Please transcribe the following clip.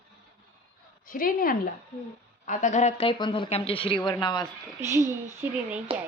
श्रीने आणला. आता घरात काही पण झालं की आमच्या श्रीवर नाव असतं. श्री नाही.